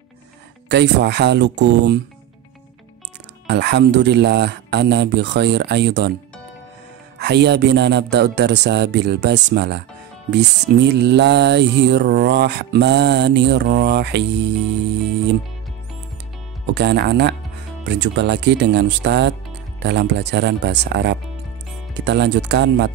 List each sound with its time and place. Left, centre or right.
0.7 s music: right
3.4 s music: right
7.2 s music: right
16.7 s music: right